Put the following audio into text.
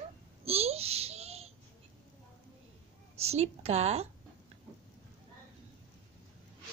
Ishi. Sleep ka?